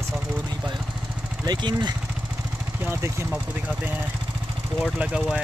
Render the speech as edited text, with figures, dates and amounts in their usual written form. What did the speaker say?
ऐसा हो नहीं पाया। लेकिन यहाँ देखिए, हम आपको दिखाते हैं, बोर्ड लगा हुआ है।